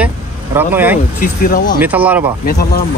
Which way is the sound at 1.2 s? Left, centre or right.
Left.